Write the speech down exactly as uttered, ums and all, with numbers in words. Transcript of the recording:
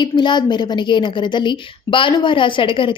ಈದ್ ಮಿಲಾದ್ ಮೆರವಣಿಗೆ ನಗರದಲ್ಲಿ ಭಾನುವಾರ ಸಡಗರ.